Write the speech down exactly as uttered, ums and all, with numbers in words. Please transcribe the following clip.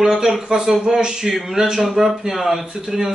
Regulator kwasowości, mleczan wapnia, cytrynian.